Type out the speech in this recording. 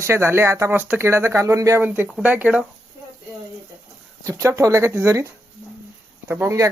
असे झाले आता मस्त केळाचं कालवण बिया म्हणते. कुठं आहे केळं? चुपचाप ठेवलं का तिजोरीत? तर पाहून घ्या.